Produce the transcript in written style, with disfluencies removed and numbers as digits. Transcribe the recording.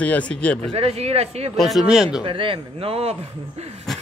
Seguir así que, pues. Espero seguir así, pues, consumiendo. No perderme. No.